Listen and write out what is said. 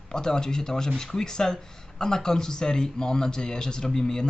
Potem oczywiście to może być Quixel, a na końcu serii mam nadzieję, że zrobimy.